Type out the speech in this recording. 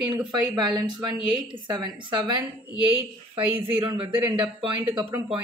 15க்கு 5 balance 1 8 7 7 8 5 0ன்னு வருது. ரெண்டு பாயிண்ட்டுக்கு அப்புறம்.